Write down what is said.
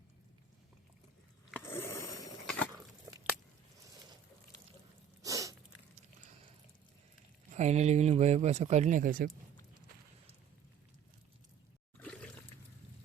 Finally Vinubhai પાછો કાઢી નાખે છે.